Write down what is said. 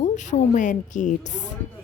Soumya and kids.